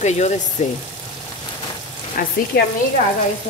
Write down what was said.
Que yo desee. Así que, amiga, haga eso.